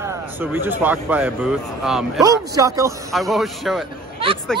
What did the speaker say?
So we just walked by a booth. Boom, shackle! I won't show it. It's the